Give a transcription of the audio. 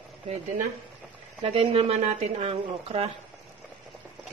Pwede na. Lagay naman natin ang okra.